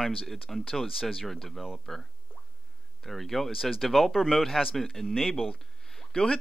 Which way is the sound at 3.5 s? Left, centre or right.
Centre.